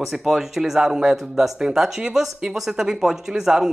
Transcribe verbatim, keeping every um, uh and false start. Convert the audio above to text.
Você pode utilizar o método das tentativas e você também pode utilizar o